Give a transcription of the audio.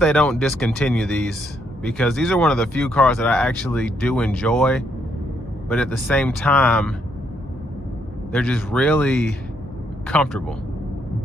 They don't discontinue these, because these are one of the few cars that I actually do enjoy, but at the same time, they're just really comfortable.